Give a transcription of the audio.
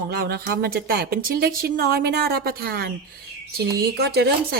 ของเรานะคะ มันจะแตกเป็นชิ้นเล็กชิ้นน้อยไม่น่ารับประทาน ทีนี้ก็จะเริ่มใส่